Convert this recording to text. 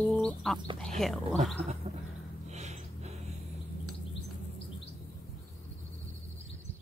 All uphill.